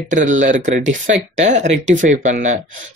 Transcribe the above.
இருக்கிற டிஃபெக்டை ரெக்டிஃபை பண்ண.